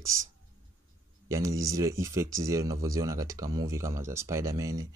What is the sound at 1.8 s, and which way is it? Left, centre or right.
Speech, centre.